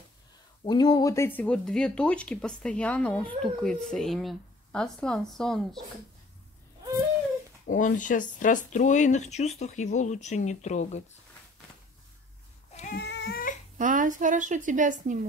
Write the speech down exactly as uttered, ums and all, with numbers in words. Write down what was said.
У него вот эти вот две точки, постоянно он стукается ими. Аслан, солнышко. Он сейчас в расстроенных чувствах, его лучше не трогать. А, хорошо, тебя сниму.